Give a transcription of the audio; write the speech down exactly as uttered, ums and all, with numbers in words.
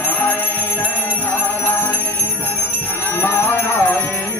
Narayan.